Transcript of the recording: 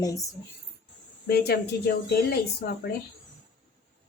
લઈશું. 2 ચમચી જેવું તેલ લઈશું આપણે.